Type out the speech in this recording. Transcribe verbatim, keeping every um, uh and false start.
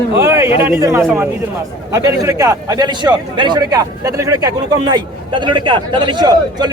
ওই এটা নিজের মাছ, আমার নিজের মাছ। আর বিয়াল্লিশশো টাকা, আর বিয়াল্লিশশো, বিয়াল্লিশশো টাকা, তেতাল্লিশশো টাকা, কোনো কম নাই। তেতাল্লিশ টাকা, তেতাল্লিশশো চল্লিশ।